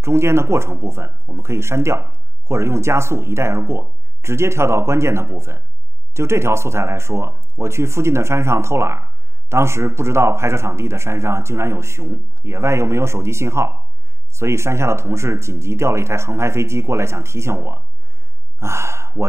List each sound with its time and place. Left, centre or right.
0.0 s a man's voice: right